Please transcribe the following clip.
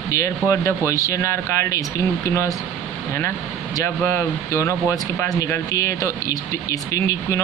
Therefore the position are called spring equinox, है ना। जब दोनों पोल्स के पास निकलती है तो स्प्रिंग।